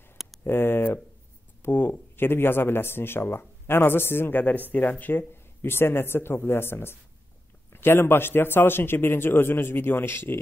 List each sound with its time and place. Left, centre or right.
0.4 s speech: left